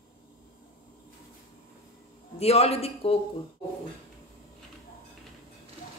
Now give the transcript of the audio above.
De óleo de coco.